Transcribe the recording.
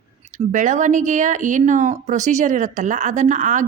ಬೆಳವಣಿಗೆಯ ಏನು ಪ್ರೊಸೀಜರ್ ಇರುತ್ತಲ್ಲ, ಅದನ್ನು ಆ.